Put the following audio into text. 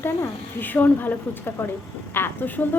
না ভীষণ ভালো ফুচকা করে, এত সুন্দর।